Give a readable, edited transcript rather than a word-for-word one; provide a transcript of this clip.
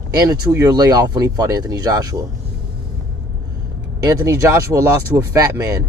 And a 2-year layoff when he fought Anthony Joshua. Anthony Joshua lost to a fat man.